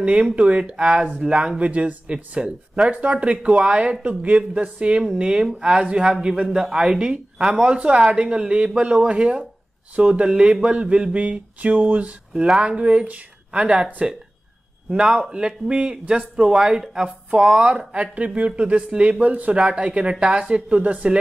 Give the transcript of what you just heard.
Name to it as languages itself. Now it's not required to give the same name as you have given the ID. I'm also adding a label over here. So the label will be choose language, and that's it. Now let me just provide a for attribute to this label so that I can attach it to the select.